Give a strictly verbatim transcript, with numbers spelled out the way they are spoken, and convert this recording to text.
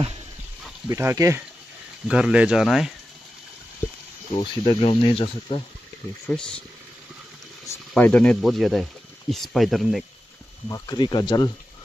बिठा के घर ले जाना है, तो सीधा ग्राउंड नहीं जा सकता। तो first spider net बहुत ज़्यादा है, स्पाइडर नेट मकड़ी का जल।